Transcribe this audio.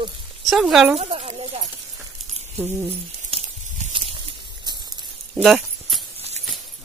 Sob galo. Da.